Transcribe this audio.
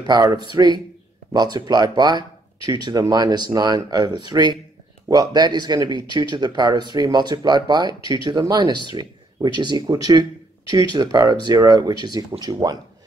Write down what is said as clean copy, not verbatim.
Power of 3 multiplied by 2 to the minus 9 over 3. Well, that is going to be 2 to the power of 3 multiplied by 2 to the minus 3, which is equal to 2 to the power of 0, which is equal to 1.